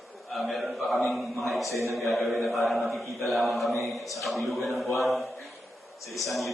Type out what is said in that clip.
Meron pa kaming mga eksenang gagawin na parang makikita lamang kami sa kabilugan ng buwan, sa isang